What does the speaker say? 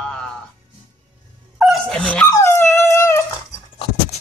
Miss Eminem.